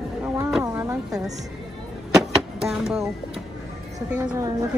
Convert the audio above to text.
Oh wow, I like this. Bamboo. So if you guys are looking